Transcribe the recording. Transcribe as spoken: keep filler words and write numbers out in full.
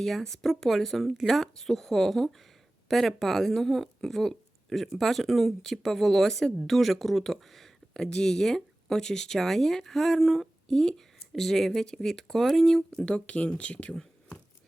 З прополісом для сухого, перепаленого, ну, типа волосся дуже круто діє, очищає гарно і живить від коренів до кінчиків.